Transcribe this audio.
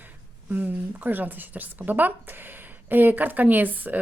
Koleżance się też spodoba. Kartka nie jest